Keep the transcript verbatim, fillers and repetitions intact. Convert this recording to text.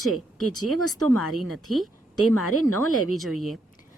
છે કે જે વસ્તુ મારી નથી તે મારે ન લેવી જોઈએ.